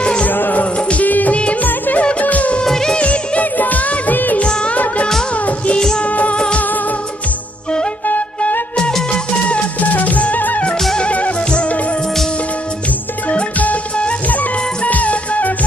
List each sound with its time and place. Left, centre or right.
0.3 s music: left
0.7 s music: left
1.0 s music of bollywood: left
1.6 s music: left
2.6 s music of bollywood: centre
3.0 s music of bollywood: left
4.4 s music of bollywood: left
5.8 s music: centre
6.0 s music of bollywood: left
9.5 s music: left
13.3 s music: left